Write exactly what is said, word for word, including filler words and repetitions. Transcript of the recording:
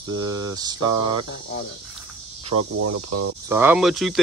The stock, Truck water pump, all that. truck water pump. So how much you think?